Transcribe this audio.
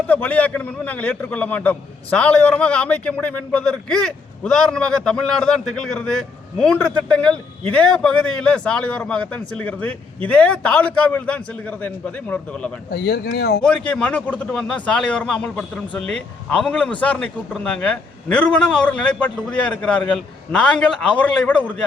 பலியாக்கணும் என்பது நாங்கள் ஏற்றுக்கொள்ள மாட்டோம். சாலையோரமாக அமைக்க முடியும் என்பதற்கு உதாரணமாக தமிழ்நாடு தான் திகழ்கிறது. 3 திட்டங்கள் இதே பகுதியில் சாலையோரமாகத்தான் செல்கிறது, இதே தாலுகாவில் தான் செல்கிறது என்பதை உணர்ந்து கொள்ள வேண்டும். ஏற்கனவே கோரிக்கை மனு கொடுத்துட்டு வந்தோம், சாலையோரமாக அமல்படுத்தணும்னு சொல்லி அவங்களும் விசாரணை கூப்பிட்டிருந்தாங்க. நிறுவனம் அவர்கள் நிலைப்பாட்டில் உறுதியாக இருக்கிறார்கள். நாங்கள் அவர்களை விட உறுதியாக.